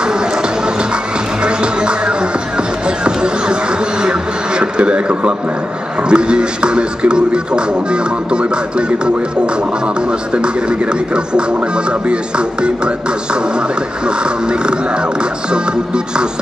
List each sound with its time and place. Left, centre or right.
1.4 s music: right
4.0 s a sound: right
6.0 s speech: right
10.3 s speech: right
12.1 s speech: right